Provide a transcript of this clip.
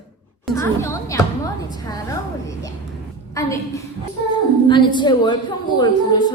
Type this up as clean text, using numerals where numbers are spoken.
아니, 언니 앞머리 잘 어울리게. 아니, 제 월평곡을 부르셔.